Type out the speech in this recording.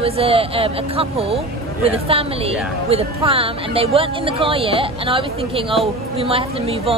Was a couple with a family with a pram, and they weren't in the car yet, and I was thinking, oh, we might have to move on.